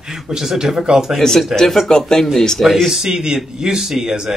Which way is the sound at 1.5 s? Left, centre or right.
Centre.